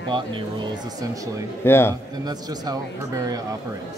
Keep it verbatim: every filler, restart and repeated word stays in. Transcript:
Botany rules, essentially. Yeah. Uh, and that's just how herbaria operates.